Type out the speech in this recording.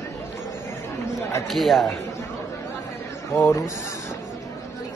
Aquí a Horus.